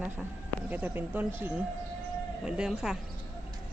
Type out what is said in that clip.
นะคะนี่ก็จะเป็นต้นขิง เหมือนเดิมค่ะ